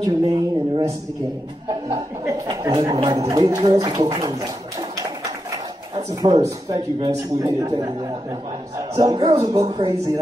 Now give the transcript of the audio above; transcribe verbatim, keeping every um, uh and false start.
Jermaine and the rest of the gang. The girls will go crazy. That's a first. Thank you, Vince. We need to take it out there. Some girls will go crazy.